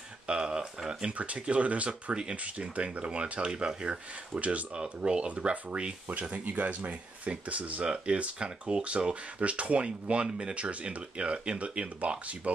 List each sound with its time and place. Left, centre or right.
0.3 s speech: right
1.1 s speech: right
7.9 s speech: right